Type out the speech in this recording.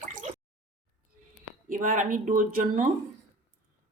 এবার আমি ডোর জন্য।